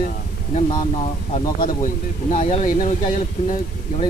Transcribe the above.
പിന്നെ ഞാൻ നോക്കാതെ പോയി. പിന്നെ അയാൾ എന്നെ നോക്കി, അയാൾ പിന്നെ എവിടെ.